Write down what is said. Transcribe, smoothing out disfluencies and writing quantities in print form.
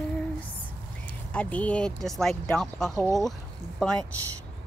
I did just like dump a whole bunch.